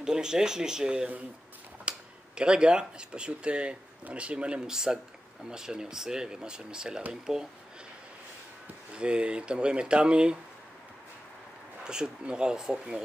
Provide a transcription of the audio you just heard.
גדולים שיש לי, שכרגע יש פשוט אנשים אין להם מושג על מה שאני עושה ומה שאני מנסה להרים פה. ואתם רואים את תמי, פשוט נורא רחוק.